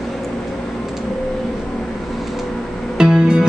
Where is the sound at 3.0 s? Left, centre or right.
Centre.